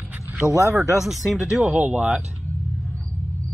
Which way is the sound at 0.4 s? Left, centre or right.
Left.